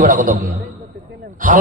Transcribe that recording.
ᱵᱟᱲᱟ ᱜᱚᱫᱚᱜ ᱜᱮᱭᱟ᱾